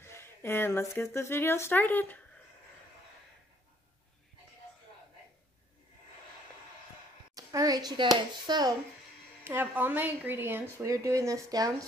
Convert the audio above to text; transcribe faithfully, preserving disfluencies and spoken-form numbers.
And let's get this video started. Alright, you guys, so I have all my ingredients. We are doing this down.